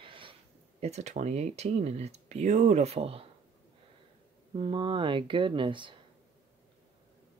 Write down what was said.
It's a 2018 and it's beautiful. My goodness.